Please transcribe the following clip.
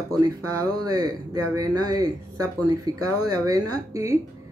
Saponificado de avena y saponificado de avena y